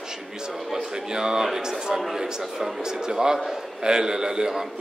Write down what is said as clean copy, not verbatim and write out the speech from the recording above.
Chez lui, ça va pas très bien, avec sa famille, avec sa femme, etc. Elle, elle a l'air un peu